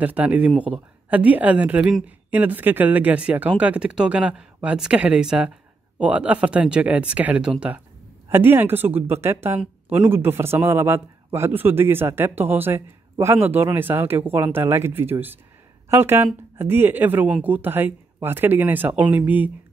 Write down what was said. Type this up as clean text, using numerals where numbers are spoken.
Dartaan idiin muuqdo. Haddii aadan rabin inaad dadka kale la gaarsiiyo akoonkaaga TikTokana, waxaad iska xidhaysaa oo aad afartan check ayaad iska xidhi doontaa. Haddii aan kasoo gudbo qaybtan oon u gudbo farsamada labaad, waxaad usoo degaysaa qaybta hoose, waxaadna dooranaysaa halkay ku qoran tahay liked videos. Halkan haddii ay everyone kuu tahay, waxaad ka dhiganaysaa only me.